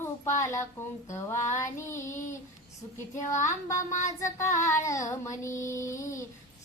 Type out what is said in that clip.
रूपाला कुंकवानी, सुखी ठेवा आंबा माझ काळ मनी.